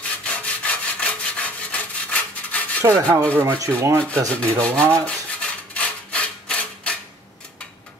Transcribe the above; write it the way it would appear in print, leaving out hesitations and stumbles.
Sort of however much you want, doesn't need a lot.